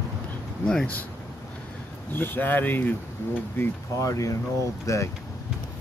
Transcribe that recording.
Nice. Saturday we'll be partying all day.